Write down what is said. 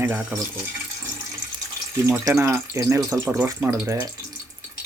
ಹಾಕಬೇಕು. ಈ ಮೊಟ್ಟೆನ ಎಣ್ಣೆಲಿ ಸ್ವಲ್ಪ ರೋಸ್ಟ್ ಮಾಡಿದ್ರೆ.